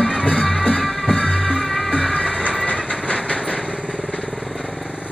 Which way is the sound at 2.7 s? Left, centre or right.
Left.